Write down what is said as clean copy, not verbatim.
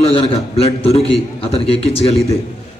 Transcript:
కనుక బ్లడ్ దొరికి అతనికి ఎక్కించగలిగితే.